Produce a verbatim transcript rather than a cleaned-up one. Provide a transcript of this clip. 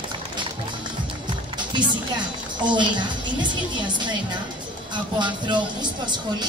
Φυσικά, όλα είναι σχεδιασμένα από ανθρώπους που ασχολούνται.